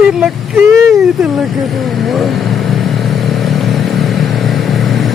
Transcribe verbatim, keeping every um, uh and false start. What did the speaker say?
Laki talaga naman.